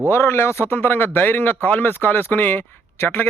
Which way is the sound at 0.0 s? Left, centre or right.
Left.